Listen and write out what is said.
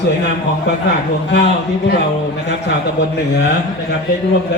สวยงามของปราสาทรวงข้าวที่พวกเรานะครับ ชาวตำบลเหนือนะครับได้ร่วมกัน